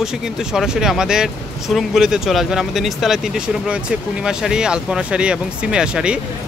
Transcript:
অবশ্যই কিন্তু সরাসরি আমাদের শোরুমগুলিতে চলে আসবেন। আমাদের নিচতলায় তিনটি শোরুম রয়েছে, পূর্ণিমা শাড়ি, আলপনা শাড়ি এবং সিমিয়া শাড়ি।